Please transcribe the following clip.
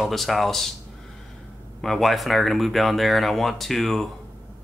This house. My wife and I are going to move down there, and I want to